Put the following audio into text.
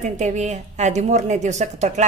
ತಿಂತೇವಿ. 13ನೇ ದಿವ್ಸಕ್ಕೆ ತೊಟ್ಲ.